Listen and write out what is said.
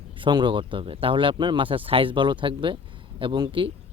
সংগ্রহ করতে হবে। তাহলে আপনার মাছের সাইজ ভালো থাকবে এবং কি।